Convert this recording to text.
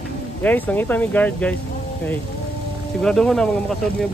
Guys, nangita mi guard, guys. Okay. Sigurado ko na mga makasud mi.